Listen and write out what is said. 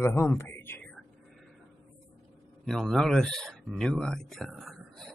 The home page here. You'll notice new icons.